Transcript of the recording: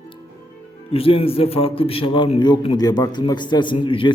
Üzerinizde farklı bir şey var mı yok mu diye baktırmak isterseniz ücretsiz.